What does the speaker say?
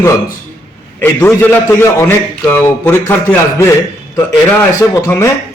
এই দুই জেলা থেকে অনেক পরীক্ষার্থী আসবে। তো এরা এসে প্রথমে।